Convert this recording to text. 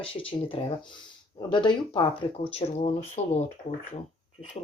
Ще чи не треба. Додаю паприку червону, солодку цю.